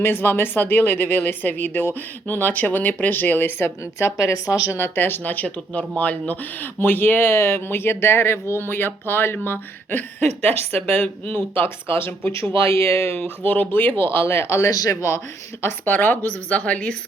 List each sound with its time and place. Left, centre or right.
0.0 s speech: left
13.2 s speech: left
14.7 s speech: left
15.6 s speech: left